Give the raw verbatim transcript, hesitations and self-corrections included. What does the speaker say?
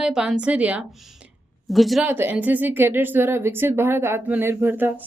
Panseriya. Gujarat NCC cadets દ્વારા વિકસિત ભારત આત્મનિર્ભરતા.